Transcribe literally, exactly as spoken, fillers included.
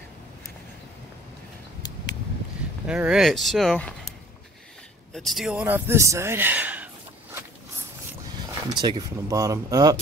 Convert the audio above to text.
All right, so let's deal one off this side. Let me take it from the bottom. Oh,